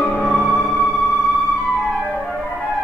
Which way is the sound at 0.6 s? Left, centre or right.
Centre.